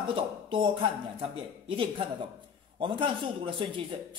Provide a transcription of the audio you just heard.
不懂多看两三遍，一定看得懂。我们看数独的顺序是。